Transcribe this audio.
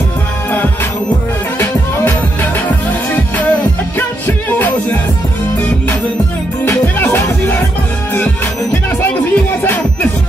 My world. I met a country girl. A country girl. Oh, she has good loving. Can I sing it to you right here, mama? Can I sing it to you one time? Listen.